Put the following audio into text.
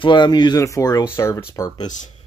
What I'm using it for, it'll serve its purpose.